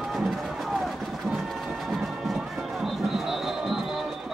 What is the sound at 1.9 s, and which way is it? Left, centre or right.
Music, centre.